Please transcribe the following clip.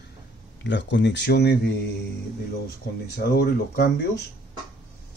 Las conexiones de los condensadores, los cambios.